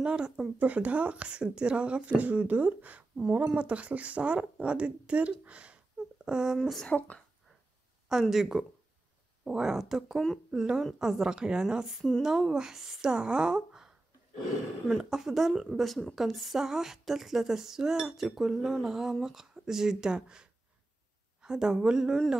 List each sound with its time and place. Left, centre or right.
0.0 s speech: right
0.6 s speech: right
3.3 s speech: right
6.2 s speech: centre
6.9 s speech: left
8.1 s speech: centre
10.1 s speech: centre
10.5 s a woman's voice: centre
15.0 s speech: centre
15.8 s a woman's voice: centre